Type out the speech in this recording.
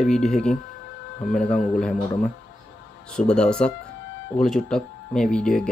Video එකකින් හම් වෙනකන් ඔයගොල්ලෝ හැමෝටම සුබ දවසක්. ඔයගොල්ලෝ චුට්ටක් මේ වීඩියෝ එක.